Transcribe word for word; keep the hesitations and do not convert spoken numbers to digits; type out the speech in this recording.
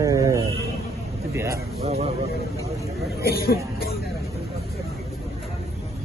வா வா வா.